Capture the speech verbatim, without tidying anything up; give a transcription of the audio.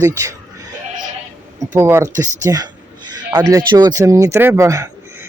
По вартості. А для чого це мені треба?